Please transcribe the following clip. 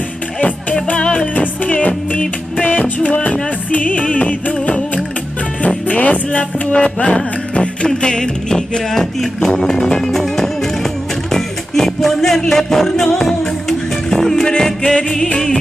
Este vals que en mi pecho ha nacido es la prueba de mi gratitud y ponerle por nombre querido.